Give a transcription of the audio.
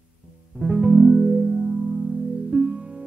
(no speech)